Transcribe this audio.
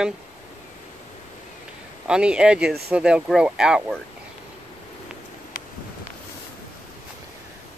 On the edges so they'll grow outward.